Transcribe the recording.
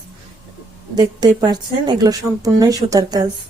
দেখতেই পারছেন, এগুলো সম্পূর্ণই সুতার কাজ।